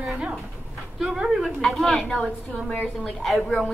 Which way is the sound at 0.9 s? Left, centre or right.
Centre.